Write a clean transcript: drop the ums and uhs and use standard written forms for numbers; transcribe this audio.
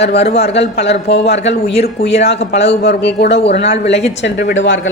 பலர் வருவார்கள், பலர் போவார்கள். உயிருக்கு உயிராக பழகுபவர்கள் கூட ஒரு நாள் விலகிச் சென்று விடுவார்கள்.